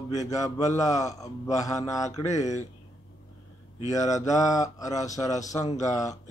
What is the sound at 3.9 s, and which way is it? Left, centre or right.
A man's voice, centre.